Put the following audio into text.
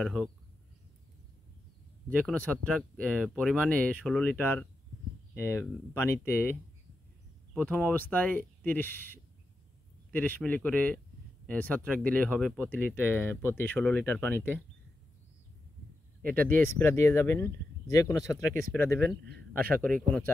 হোক, যে কোনো ছত্রাক পরিমাণে 16 লিটার পানিতে প্রথম অবস্থায় 30 মিলি করে ছত্রাক দিলেই হবে প্রতি 16 লিটার পানিতে। এটা দিয়ে স্প্রে দিয়ে যাবেন, যে কোনো ছত্রাক স্প্রে দেবেন, আশা করি কোনো।